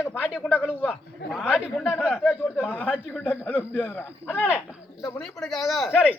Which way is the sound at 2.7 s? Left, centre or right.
Left.